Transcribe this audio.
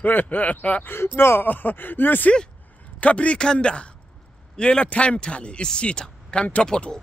No, you see? Kabiriŋ i ka n daa, i ye i la time taa le, i siita ka n topatoo.